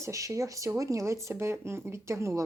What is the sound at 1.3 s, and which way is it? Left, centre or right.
Speech, right.